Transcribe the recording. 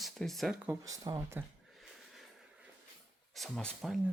Десь дзеркало поставити. Сама спальня.